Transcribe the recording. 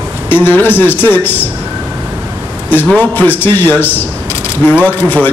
In the United States, it's more prestigious to be working for a